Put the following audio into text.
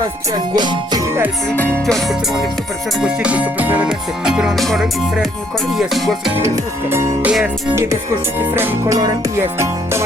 Sprzęt, głos, JBL Flip, ciążko czerwony, super sprzęt, głosiki, super wersy, zielony kolor i srebrny kolor i jest, głosik, szóstkę, jest, niebiesko, żółty, srebrnym kolorem i jest. To.